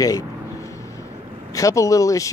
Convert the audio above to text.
Shape. Couple little issues.